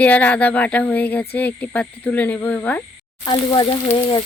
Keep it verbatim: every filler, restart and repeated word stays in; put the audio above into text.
আর আদা বাটা হয়ে গেছে, একটি পাত্রে তুলে নেব। এবার আলু ভাজা হয়ে গেছে।